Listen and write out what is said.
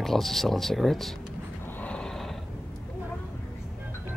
Claus is selling cigarettes.